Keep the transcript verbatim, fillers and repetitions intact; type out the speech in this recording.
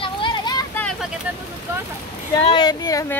La mujer ya estaba empaquetando sus cosas. Ya venir, me